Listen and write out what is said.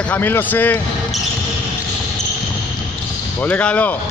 Χαμήλωση. Πολύ καλό.